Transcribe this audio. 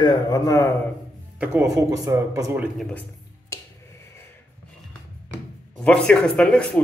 Она такого фокуса позволить не даст. Во всех остальных случаях.